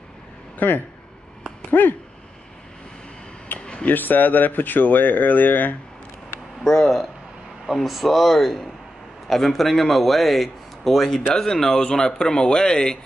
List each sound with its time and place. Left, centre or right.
0.6 s speech: left
3.5 s a sound: left
3.8 s speech: left
6.6 s a man's voice: centre